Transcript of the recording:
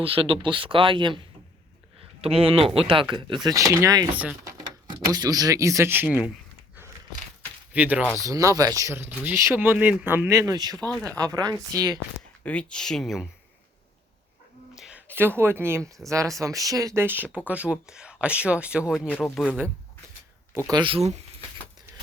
Вже допускає. Тому воно отак зачиняється. Ось уже і зачиню. Відразу на вечір, друзі, щоб вони нам не ночували, а вранці відчиню. Сьогодні зараз вам ще дещо покажу. А що сьогодні робили? Покажу.